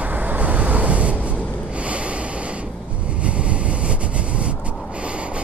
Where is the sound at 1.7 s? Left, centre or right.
Right.